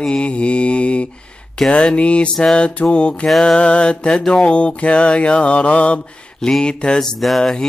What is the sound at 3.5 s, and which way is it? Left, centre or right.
Mantra, left.